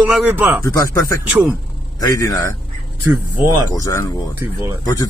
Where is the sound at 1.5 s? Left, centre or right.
Centre.